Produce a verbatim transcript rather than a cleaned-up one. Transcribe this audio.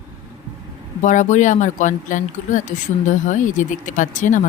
বরাবরই আমার কর্ন প্ল্যান্টগুলো এত সুন্দর হয়, এই যে দেখতে পাচ্ছেন আমার।